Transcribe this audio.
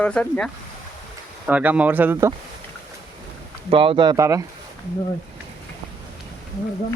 વરસાદ ત્યાં તમારા ગામમાં વરસાદ હતો તો આવતો તારે?